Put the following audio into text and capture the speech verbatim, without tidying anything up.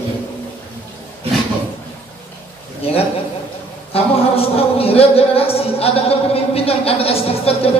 Ya kan? Kamu harus tahu nih, regenerasi, ada kepemimpinan, ada estafet.